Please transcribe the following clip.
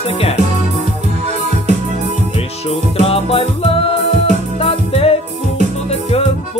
Você quer? Deixa o trabalhão, tá de fundo de campo.